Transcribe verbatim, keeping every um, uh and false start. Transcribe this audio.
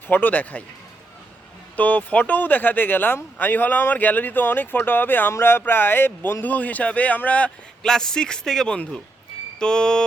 Photo দেখাই। তো ফটোও দেখাতে গেলাম। আমি ভাবলাম আমার গ্যালারিতে অনেক ফটো হবে। আমরা প্রায় বন্ধু হিসাবে আমরা ক্লাস সিক্স থেকে বন্ধু। তো।